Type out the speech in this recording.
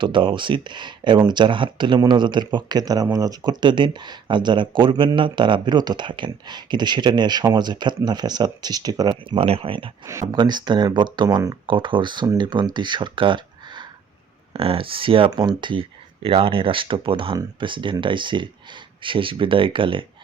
দেওয়া উচিত এবং যারা হাত তুলে মোনাজাতের পক্ষে তারা মোনাজাত করতে দিন, আর যারা করবেন না তারা বিরত থাকেন। কিন্তু সেটা নিয়ে সমাজে ফেতনা ফ্যাসাদ সৃষ্টি করার মানে হয় না। আফগানিস্তানের বর্তমান কঠোর সুন্নিপন্থী সরকার, শিয়াপন্থী ইরানের রাষ্ট্রপ্রধান প্রেসিডেন্ট রাইসির শেষ বিদায়কালে।